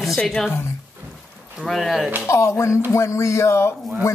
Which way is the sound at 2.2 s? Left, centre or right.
Left.